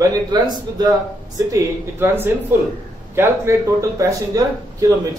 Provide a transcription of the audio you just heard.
When it runs with the city, it runs in full. Calculate total passenger kilometer.